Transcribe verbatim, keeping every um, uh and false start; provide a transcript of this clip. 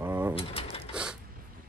Um,